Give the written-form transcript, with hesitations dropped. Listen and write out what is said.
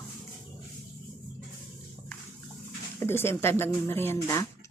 At the same time, nagmimerienda.